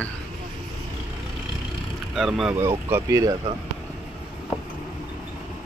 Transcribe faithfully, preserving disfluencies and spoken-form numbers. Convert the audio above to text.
अरे मैं भाई हुक्का पी रहा था।